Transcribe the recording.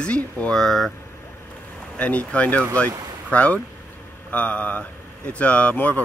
Busy or any kind of like crowd. It's more of a